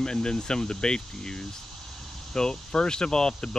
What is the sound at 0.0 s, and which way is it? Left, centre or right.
Speech, centre.